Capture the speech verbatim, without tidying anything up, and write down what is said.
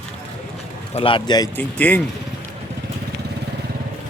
ตลาดใหญ่จริง ๆ